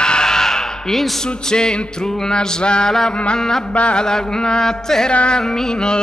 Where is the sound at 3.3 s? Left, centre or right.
Centre.